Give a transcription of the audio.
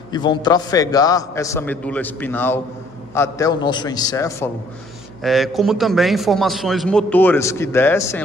E vão trafegar essa medula espinal até o nosso encéfalo, como também informações motoras que descem.